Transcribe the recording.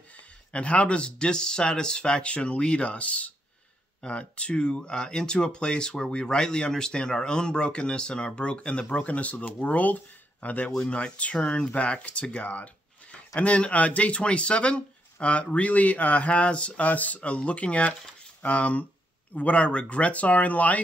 And how does dissatisfaction lead us into a place where we rightly understand our own brokenness and the brokenness of the world, that we might turn back to God? And then day 27 really has us looking at what our regrets are in life.